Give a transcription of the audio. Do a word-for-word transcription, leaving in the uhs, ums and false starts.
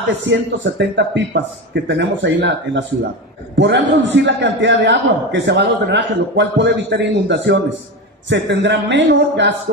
De ciento setenta pipas que tenemos ahí en la, en la ciudad. Podrán reducir la cantidad de agua que se va a los drenajes, lo cual puede evitar inundaciones. Se tendrá menor gasto.